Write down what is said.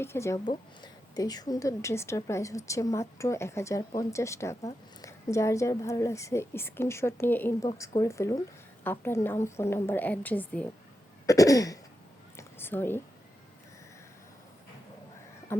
শিখে যাব। তো এই সুন্দর ড্রেসটার প্রাইস হচ্ছে মাত্র 1050 টাকা। যার যার ভালো লাগছে স্ক্রিনশট নিয়ে ইনবক্স করে ফেলুন আপনার নাম, phone number, address দিয়ে। সরি।